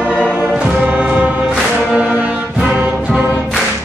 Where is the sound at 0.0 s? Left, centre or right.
Right.